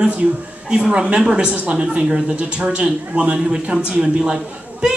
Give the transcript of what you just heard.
If you even remember Mrs. Lemonfinger, the detergent woman who would come to you and be like,